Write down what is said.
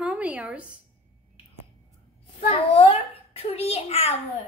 How many hours? 4, 3 hours.